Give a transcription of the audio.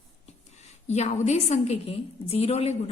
ಯಾವುದೇ ಸಂಖ್ಯೆಗೆ ಝೀರೋಲೆ ಗುಣ.